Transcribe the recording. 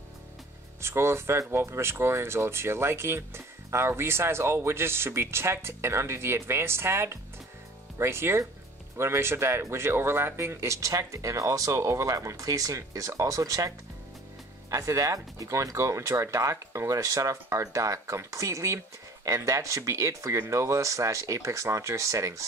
Scroll effect, wallpaper scrolling is all to your liking. Resize all widgets should be checked, and under the advanced tab, right here, we're going to make sure that widget overlapping is checked, and also overlap when placing is also checked. After that, you're going to go into our dock, and we're going to shut off our dock completely, and that should be it for your Nova slash Apex Launcher settings.